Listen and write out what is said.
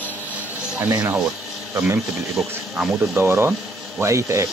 أنا هنا اهوت رممت بالايبوكسي عمود الدوران، واي تآكل.